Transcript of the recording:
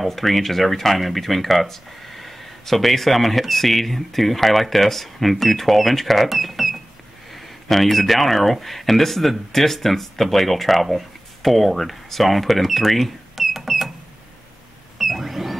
3 inches every time in between cuts. So basically I'm going to hit C to highlight this and do 12-inch cut. I'm going to use a down arrow, and this is the distance the blade will travel forward. So I'm going to put in 3.